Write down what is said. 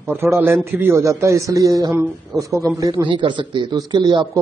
और थोड़ा लेंथी भी हो जाता है, इसलिए हम उसको कंप्लीट नहीं कर सकते। तो उसके लिए आपको